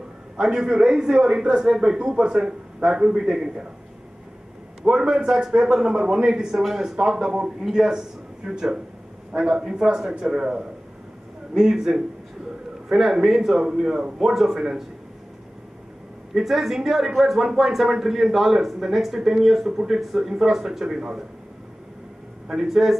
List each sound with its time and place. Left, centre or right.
0.4 s speech: centre
4.8 s a man's voice: centre
16.3 s speech: centre
22.5 s speech: centre